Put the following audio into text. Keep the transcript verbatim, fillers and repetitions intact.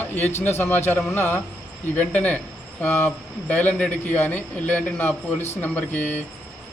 ఏ చిన్న సమాచారం ఉన్నా ఈ వెంటనే డయల్ హండ్రెడ్కి కానీ, లేదంటే నా పోలీస్ నెంబర్కి.